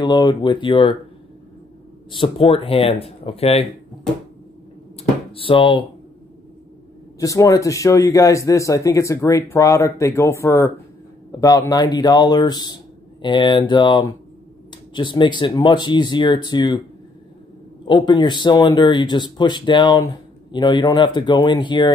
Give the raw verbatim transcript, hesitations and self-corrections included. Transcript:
Load with your support hand, okay? So just wanted to show you guys this. I think it's a great product. They go for about ninety dollars, and um, just makes it much easier to open your cylinder. You just push down, you know, you don't have to go in here.